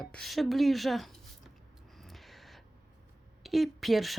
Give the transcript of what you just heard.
Przybliżę. I pierwsza.